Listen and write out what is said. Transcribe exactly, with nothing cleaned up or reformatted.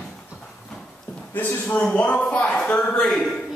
This is room one oh five, third grade.